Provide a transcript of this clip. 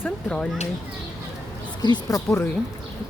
Центральний. Скрізь прапори.